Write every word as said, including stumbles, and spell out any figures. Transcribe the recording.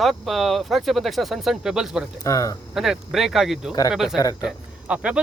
Rock fracture ಬಂದ ತಕ್ಷಣ ಸಣ್ಣ ಸಣ್ಣ ಪೆಬಲ್ಸ್ ಬರುತ್ತೆ. ಹಾಂ ಅಂದ್ರೆ ಬ್ರೇಕ್ ಆಗಿದ್ದು ಪೆಬಲ್ಸ್ ಆಗುತ್ತೆ. ಆ ಪೆಬಲ್ಸ್.